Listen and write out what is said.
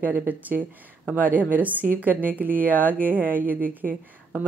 प्यारे बच्चे हमारे हमें रिसीव करने के लिए आ गए हैं। ये देखें।